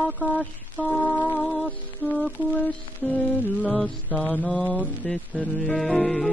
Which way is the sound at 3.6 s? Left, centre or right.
Centre.